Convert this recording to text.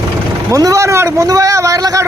ముందు పోను వాడు, ముందు పోయా వైర్ల కాడు.